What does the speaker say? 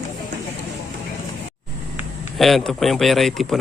Ayan, ito po yung variety po.